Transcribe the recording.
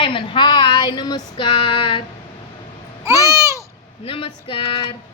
हाय म्हण, हाय, नमस्कार, नमस्कार.